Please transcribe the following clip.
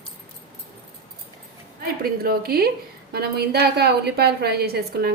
ఇప్పుడు ఇందులోకి మనము ఇందాక ఉల్లిపాయలు ఫ్రై చేసేసుకున్నాం.